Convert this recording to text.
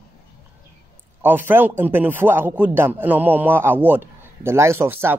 Ɔfrɛ mpanimfoɔ Akoko dam ɛna ɔma wɔn award, the likes of Sir.